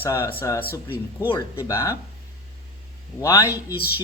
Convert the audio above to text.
Supreme Court, 'di ba? Why is she